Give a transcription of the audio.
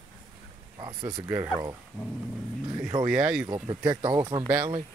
Oh, this is a good hole. Oh yeah, you gonna protect the hole from Bentley?